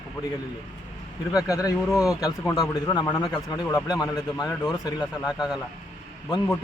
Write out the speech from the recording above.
ಪುಡಿಗಲ್ಲಿ ಇರಬೇಕಾದ್ರೆ ಇವರು ಕೆಲ್ಸಕ್ಕೆ ಹೊಂಟೋಗ್ಬಿಟ್ಟಿದ್ರು. ನಮ್ಮ ಅಣ್ಣನೂ ಕೆಲ್ಸಕ್ಕೆ ಇವಳೊಬ್ಬಳೇ ಮನೇಲಿದ್ದು. ಮನೆ ಡೋರು ಸರಿ ಇಲ್ಲ ಸರ್, ಲಾಕ್ ಆಗಲ್ಲ. ಬಂದ್ಬಿಟ್ಟು.